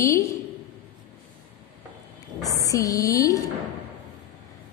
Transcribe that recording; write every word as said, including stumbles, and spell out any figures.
C.